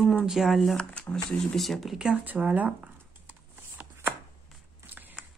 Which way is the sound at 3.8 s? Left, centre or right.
Right.